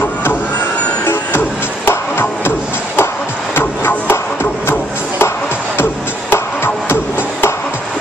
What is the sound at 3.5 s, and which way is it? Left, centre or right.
Music, left.